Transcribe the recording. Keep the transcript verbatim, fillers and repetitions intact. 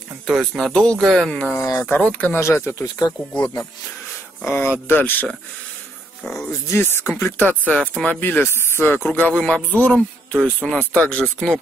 То есть на долгое, на короткое нажатие, то есть как угодно. Дальше. Здесь комплектация автомобиля с круговым обзором, то есть у нас также с кнопкой.